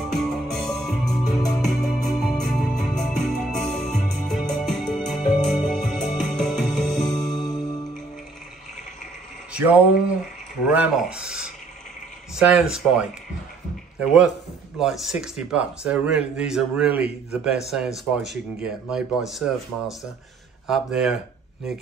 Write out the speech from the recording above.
Joel Ramos sand spike. They're worth like 60 bucks. These are really the best sand spikes you can get. Made by Surfmaster up there near